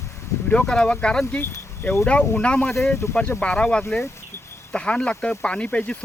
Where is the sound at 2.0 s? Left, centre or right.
Centre.